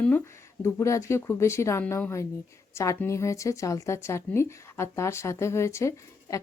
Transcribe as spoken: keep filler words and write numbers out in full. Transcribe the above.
দুপুরে আজকে খুব বেশি রান্নাও হয়নি, চাটনি হয়েছে, চালতার চাটনি, আর তার সাথে হয়েছে এক।